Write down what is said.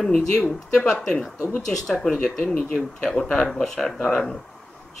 নিজে উঠতে পারতেন না, তবু চেষ্টা করে যেতেন নিজে উঠে ওঠার, বসার, দাঁড়ানোর।